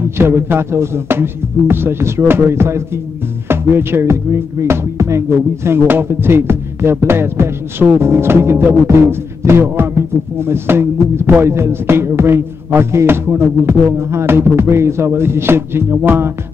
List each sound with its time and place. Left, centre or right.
0.2 s music: right